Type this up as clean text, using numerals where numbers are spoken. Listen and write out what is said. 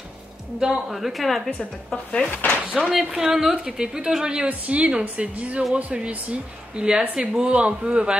Dans le canapé, ça peut être parfait. J'en ai pris un autre qui était plutôt joli aussi, donc c'est 10 € celui-ci. Il est assez beau, un peu, voilà,